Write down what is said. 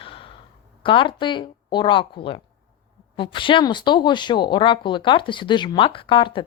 Карти оракули. Почнемо з того, що оракули карти, сюди ж мак-карти.